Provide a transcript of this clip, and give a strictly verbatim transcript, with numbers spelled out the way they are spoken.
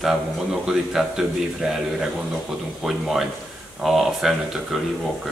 Távon gondolkodik, tehát több évre előre gondolkodunk, hogy majd a felnőtt ökölvívók.